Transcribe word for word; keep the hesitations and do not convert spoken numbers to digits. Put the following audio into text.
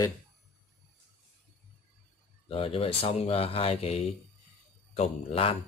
Rồi như vậy xong hai cái cổng LAN.